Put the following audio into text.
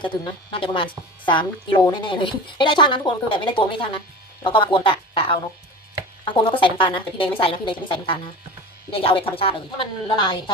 จะถึงนะ น่าจะประมาณ3 กิโลแน่ๆเลย ไม่ได้ชั่งนะทุกคนคือแบบไม่ได้ตวงไม่ได้ชั่งนะเราก็มากวนกะกะเอาเนาะ บางคนเขาก็ใส่น้ำตาลนะแต่พี่แดงไม่ใส่นะพี่แดงจะไม่ใส่น้ำตาลนะพี่แดงจะเอาแบบธรรมชาติเลยถ้ามันละลาย